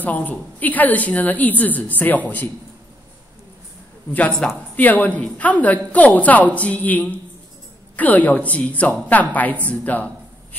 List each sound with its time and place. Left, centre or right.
0.0 s a woman's voice: left
4.4 s a woman's voice: centre
9.7 s a sound: centre